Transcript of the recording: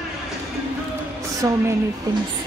So many things.